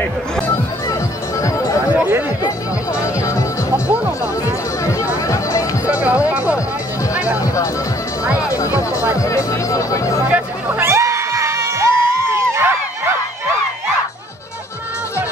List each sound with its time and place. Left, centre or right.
2.9 s music: left
3.7 s music: centre
4.8 s music: left
6.0 s music: centre
8.5 s music: left
10.3 s music: right
10.9 s crowd: right